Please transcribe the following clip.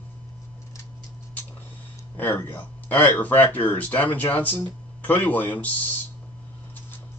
There we go. All right, refractors. Diamond Johnson, Cody Williams.